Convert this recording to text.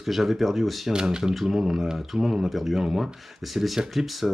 Que j'avais perdu aussi, hein, comme tout le monde, tout le monde en a perdu un au moins. C'est les circlips.